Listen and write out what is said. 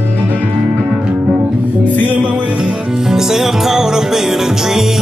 Feeling my way, they say I'm caught up in a dream.